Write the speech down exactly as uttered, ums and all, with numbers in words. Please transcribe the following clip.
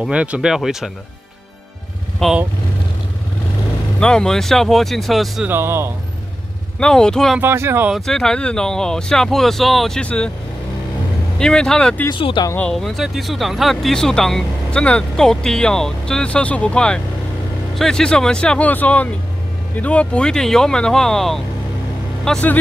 我们准备要回程了。好，那我们下坡进测试了哦。那我突然发现哦，这台日农哦，下坡的时候，其实因为它的低速档哦，我们在低速档，它的低速档真的够低哦，就是车速不快，所以其实我们下坡的时候，你你如果补一点油门的话哦，它是。